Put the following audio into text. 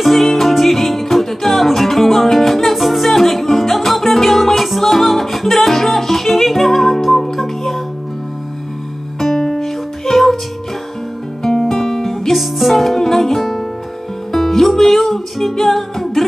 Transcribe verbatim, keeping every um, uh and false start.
Зрители, кто-то там уже другой над сценою давно пропел мои слова, дрожащие о том, как я люблю тебя, бесценная, люблю тебя.